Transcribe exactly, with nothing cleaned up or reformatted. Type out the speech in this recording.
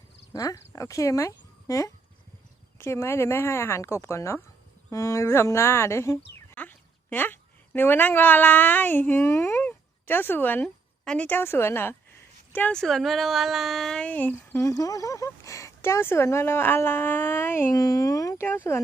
นะโอเคไหมเนี่ย โอเคไหมเดี๋ยวแม่ให้อาหารกบก่อนเนาะอืมดูทำหน้าดิ อะเนี่ยหนูมานั่งรออะไรหืมเจ้าสวน อันนี้เจ้าสวนเหรอ เจ้าสวนมารออะไร เจ้าสวนมารออะไร หืมเจ้าสวน